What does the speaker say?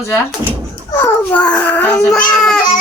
Trouser.